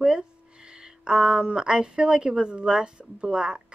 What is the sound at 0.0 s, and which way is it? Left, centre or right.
A woman's voice, right.